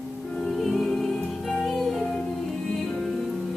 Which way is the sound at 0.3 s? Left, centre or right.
Centre.